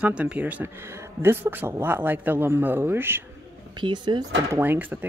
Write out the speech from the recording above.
Something Peterson. This looks a lot like the Limoges pieces, the blanks that they